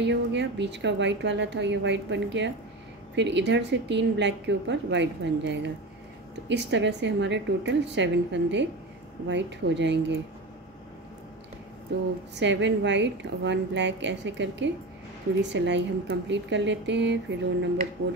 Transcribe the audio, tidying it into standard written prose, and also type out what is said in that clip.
ये हो गया, बीच का वाइट वाला था ये वाइट बन गया, फिर इधर से 3 ब्लैक के ऊपर वाइट बन जाएगा। तो इस तरह से हमारे टोटल 7 फंदे वाइट हो जाएंगे। तो 7 वाइट 1 ब्लैक ऐसे करके पूरी सिलाई हम कंप्लीट कर लेते हैं। फिर रो नंबर 4।